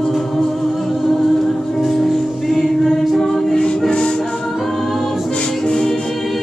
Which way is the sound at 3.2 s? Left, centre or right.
Centre.